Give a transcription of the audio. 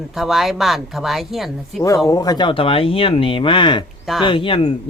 ถวายบ้านถวายเฮียน โอ้ย 12 โอ้ เขาเจ้าถวายเฮียนนี่มา จ้า คือเฮียน